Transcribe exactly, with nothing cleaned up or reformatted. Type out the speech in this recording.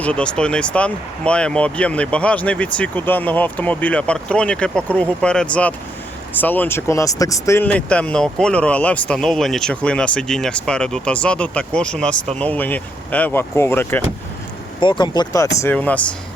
Дуже достойний стан. Маємо об'ємний багажний відсік у даного автомобіля, парктроніки по кругу перед-зад. Салончик у нас текстильний, темного кольору, але встановлені чохли на сидіннях спереду та ззаду. Також у нас встановлені ева-коврики. По комплектації у нас